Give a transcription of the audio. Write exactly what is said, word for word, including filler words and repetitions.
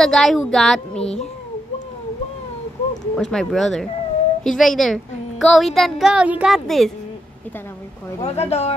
The guy who got me. Where's my brother? He's right there. Go, Ethan, go! You got this! Ethan, I'm recording. Close the door.